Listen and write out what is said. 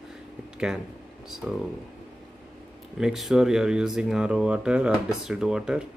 It can. So make sure you are using RO water or distilled water.